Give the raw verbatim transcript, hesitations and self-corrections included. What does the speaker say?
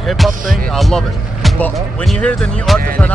Hip hop thing, I love it. But when you hear the new artist right